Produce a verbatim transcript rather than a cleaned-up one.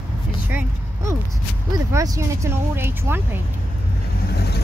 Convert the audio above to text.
It's strange. Ooh, ooh, the first unit's an old H one paint.